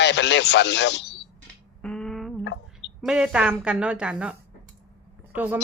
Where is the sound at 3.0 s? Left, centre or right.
Centre.